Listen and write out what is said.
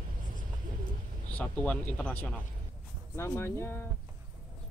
Satuan internasional. Namanya.